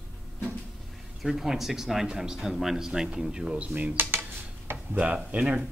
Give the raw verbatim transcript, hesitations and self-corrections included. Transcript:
three point six nine times ten to the minus nineteen joules means the energy.